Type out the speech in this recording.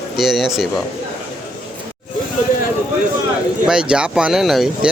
1380 ભાવ. ભાઈ, જાપાન હે નવી.